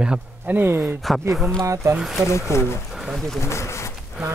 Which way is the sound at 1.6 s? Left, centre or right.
Right.